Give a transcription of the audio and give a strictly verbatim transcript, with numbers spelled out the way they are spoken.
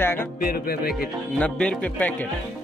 आएगा? नब्बे रुपये पैकेट। नब्बे रुपये पैकेट।